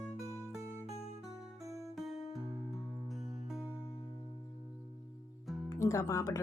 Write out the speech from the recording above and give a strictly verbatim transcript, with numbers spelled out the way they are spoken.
ఇంకా పాప.